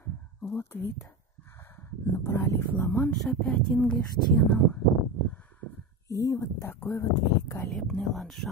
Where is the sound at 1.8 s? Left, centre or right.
Left.